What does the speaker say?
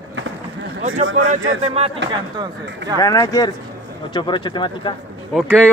8x8 temática entonces. Ya. Gana Jersey. 8x8 temática. Ok.